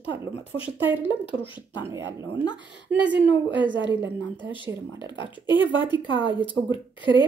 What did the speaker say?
አለው። መጥፎ ሽታ አይደለም፣ ጥሩ ሽታ ነው ያለው። እና እነዚህ ነው ዛሬ ለእናንተ share ማደርጋችሁ። ይሄ ቫቲካ የፀጉር ክሬም።